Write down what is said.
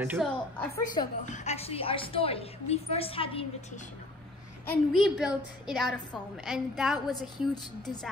So our first logo, actually our story, we first had the Invitational, and we built it out of foam, and that was a huge disaster.